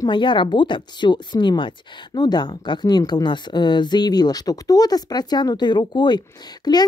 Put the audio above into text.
Моя работа все снимать. Ну да, как Нинка у нас заявила, что кто-то с протянутой рукой.